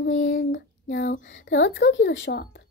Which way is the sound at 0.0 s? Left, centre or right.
Left.